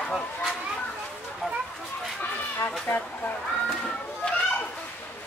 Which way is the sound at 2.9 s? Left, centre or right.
Left.